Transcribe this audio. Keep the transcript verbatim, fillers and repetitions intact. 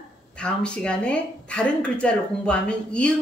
다음 시간에 다른 글자를 공부하면 이응.